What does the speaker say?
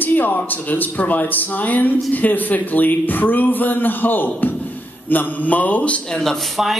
Antioxidants provide scientifically proven hope. The most and the finest.